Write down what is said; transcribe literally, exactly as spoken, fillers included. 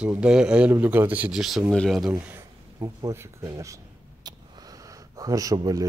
Да, я, а я люблю, когда ты сидишь со мной рядом. Ну, пофиг, конечно. Хорошо, болеть.